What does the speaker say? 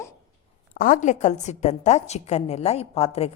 ಆಗಲೇ ಕಲಸಿಟ್ಟಂಥ ಚಿಕನ್ನೆಲ್ಲ ಈ ಪಾತ್ರೆಗೆ.